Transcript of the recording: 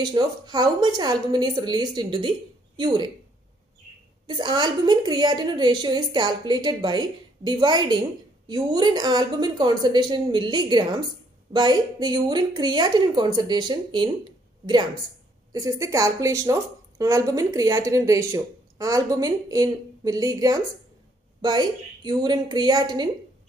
Of how much albumin is released into the urine. This albumin creatinine ratio is calculated by dividing urine albumin concentration in milligrams by the urine creatinine concentration in grams. This is the calculation of albumin creatinine ratio. Albumin in milligrams by urine creatinine.